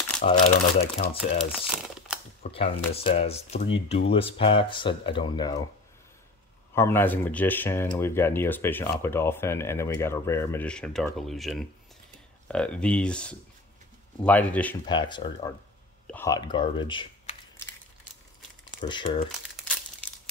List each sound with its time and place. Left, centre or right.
0.2 s speech: left
2.4 s speech: left
6.7 s speech: centre
14.9 s speech: centre
18.9 s speech: centre